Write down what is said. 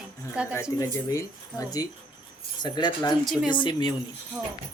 काकाची राधिकाची बहीण, माझी सगळ्यात लहान तुमची छोटीशी मेवणी. हो.